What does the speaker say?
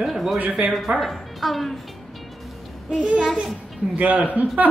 Good. What was your favorite part? Recess. Good.